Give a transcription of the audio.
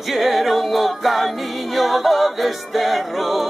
Colleron o camiño do desterro.